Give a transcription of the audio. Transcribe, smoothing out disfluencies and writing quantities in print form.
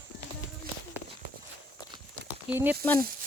Init man.